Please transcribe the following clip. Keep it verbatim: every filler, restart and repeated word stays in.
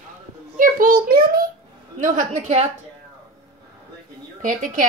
Here, Bull, meow me. No hitting the cat. Pet the cat.